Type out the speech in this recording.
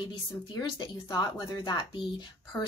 Maybe some fears that you thought, whether that be personal.